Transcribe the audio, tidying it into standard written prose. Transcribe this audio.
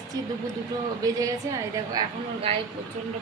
দুপুর 2টো বেজে গেছে, আর দেখো এখন ওর গায়ে প্রচণ্ড।